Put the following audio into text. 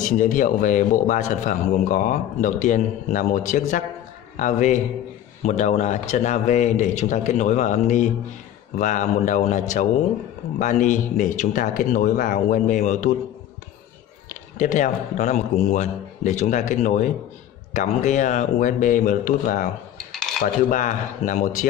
Xin giới thiệu về bộ ba sản phẩm gồm có: đầu tiên là một chiếc jack AV, một đầu là chân AV để chúng ta kết nối vào âm ni và một đầu là chấu ba ni để chúng ta kết nối vào USB Bluetooth. Tiếp theo đó là một củ nguồn để chúng ta kết nối cắm cái USB Bluetooth vào. Và thứ ba là một chiếc.